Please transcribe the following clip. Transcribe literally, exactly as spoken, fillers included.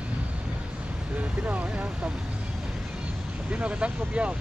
Tino, eh, tino kita kopiao.